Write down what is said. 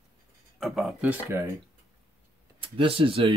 About this guy. This is a